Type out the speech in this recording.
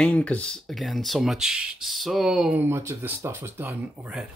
Because again, so much of this stuff was done overhead.